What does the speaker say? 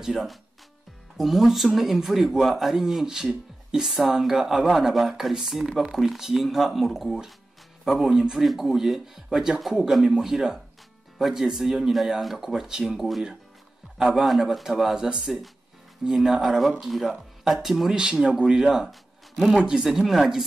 Umunsi umwe imvura igwa ari nyinshi, isanga abana ba Karisimbi bakurikiye inka mu rwuri. Babonye imvura iguye bajya kugama imuhira. Bagezeyo nyina yanga kubakingurira. Abana batabaza se, nyina arababwira ati: "Murishinyagurira, mumugize ntimwagize."